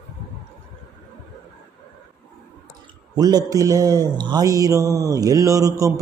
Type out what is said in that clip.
உள்ளத்தில் ஆயிரம் எல்லோருக்கும்.